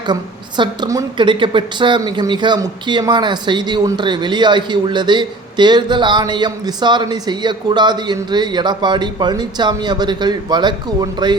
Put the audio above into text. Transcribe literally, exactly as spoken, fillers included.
வணக்கம். சற்று முன் கிடைக்கப்பெற்ற மிக மிக முக்கியமான செய்தி ஒன்று வெளியாகி உள்ளது. தேர்தல் ஆணையம் விசாரணை செய்யக்கூடாது என்று எடப்பாடி பழனிசாமி அவர்கள் வழக்கு ஒன்றை.